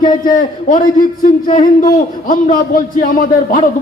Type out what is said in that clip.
খেয়েছে অরিজিৎ সিং সে হিন্দু। আমরা বলছি আমাদের ভারত।